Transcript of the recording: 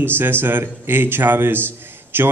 Cesar A. Chavez.